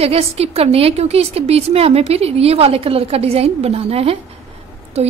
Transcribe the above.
जगह स्किप करनी है क्योंकि इसके बीच में हमें फिर ये वाले कलर का डिजाइन बनाना है। तो।